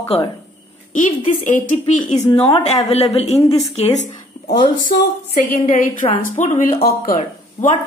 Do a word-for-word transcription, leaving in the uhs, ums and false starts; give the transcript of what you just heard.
Occur. If this A T P is not available in this case, also secondary transport will occur. What